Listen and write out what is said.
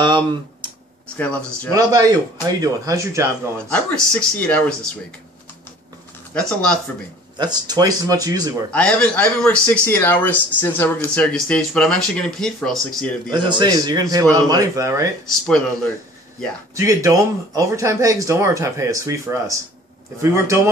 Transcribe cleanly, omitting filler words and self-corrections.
This guy loves his job. What about you? How you doing? How's your job going? I worked 68 hours this week. That's a lot for me. That's twice as much you usually work. I haven't worked 68 hours since I worked at Syracuse Stage, but I'm actually getting paid for all 68 of these hours. I was gonna say, is you're getting paid a lot of money for that, right? Spoiler alert. Yeah. Do you get dome overtime pay? Because dome overtime pay is sweet for us. If we work dome